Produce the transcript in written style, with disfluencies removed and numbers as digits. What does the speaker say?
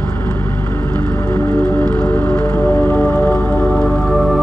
(no speech)